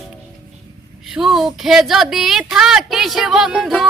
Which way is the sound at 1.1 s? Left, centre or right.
Centre.